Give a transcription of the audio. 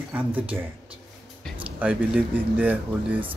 And the dead. I believe in the Holy.